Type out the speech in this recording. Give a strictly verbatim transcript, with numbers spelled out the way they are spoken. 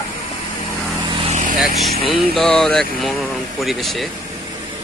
এক সুন্দর এক মনোরম পরিবেশে।